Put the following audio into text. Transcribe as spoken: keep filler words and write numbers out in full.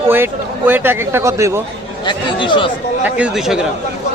Wait wait এক একটা কত দিব? এক কেজি দুইশো আছে। এক কেজি দুইশো গ্রাম।